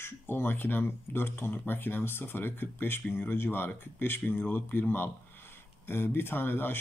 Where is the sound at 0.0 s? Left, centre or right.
Left.